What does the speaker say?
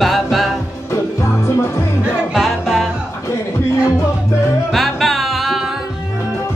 Bye bye. Bye bye. I can't hear you up there. Bye bye.